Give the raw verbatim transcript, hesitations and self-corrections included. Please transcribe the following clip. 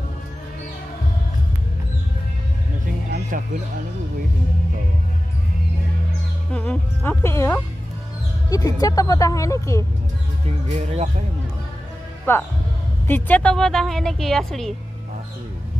Nek sing anu jago nek anu kuwi sing Jawa. Heeh. Apik ya. Iki dicat apa tah ngene iki? Sing nggih reyok kae. Pak. Dicat apa tah ngene iki asli? Asli.